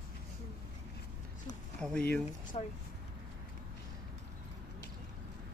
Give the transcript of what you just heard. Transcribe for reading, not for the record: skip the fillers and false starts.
How are you? Sorry.